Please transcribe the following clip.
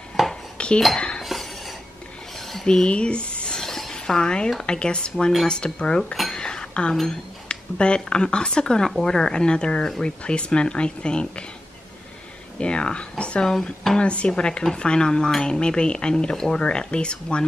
Keep these 5. I guess one must have broke. But I'm also going to order another replacement, I think. Yeah, so I'm going to see what I can find online. Maybe I need to order at least one.